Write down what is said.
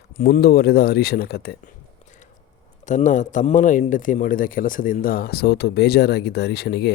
ಮುಂದುವರೆದ ಹರೀಶನ ಕತೆ. ತನ್ನ ತಮ್ಮನ ಹೆಂಡತಿ ಮಾಡಿದ ಕೆಲಸದಿಂದ ಸೋತು ಬೇಜಾರಾಗಿದ್ದ ಹರೀಶನಿಗೆ.